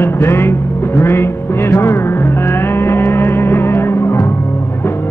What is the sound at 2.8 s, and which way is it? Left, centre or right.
Music, left.